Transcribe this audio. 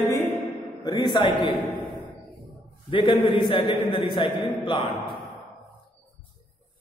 Be recycled. They can be recycled in the recycling plant.